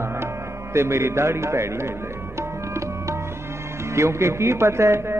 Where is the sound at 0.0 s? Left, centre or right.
Right.